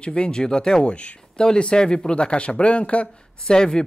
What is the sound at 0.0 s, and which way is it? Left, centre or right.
Speech, left.